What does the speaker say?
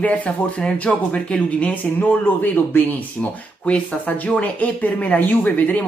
Diversa forse nel gioco, perché l'Udinese non lo vedo benissimo questa stagione e per me la Juve vedremo.